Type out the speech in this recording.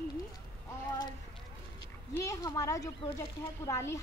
और ये हमारा जो प्रोजेक्ट है कुराली।